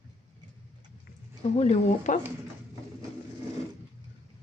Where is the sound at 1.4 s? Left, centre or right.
Left.